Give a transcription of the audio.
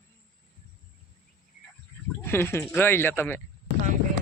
જોઈ લો તમે.